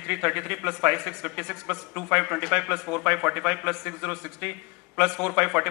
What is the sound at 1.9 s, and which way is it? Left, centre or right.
A man's voice, centre.